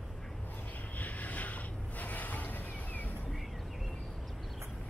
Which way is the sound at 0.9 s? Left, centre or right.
Left.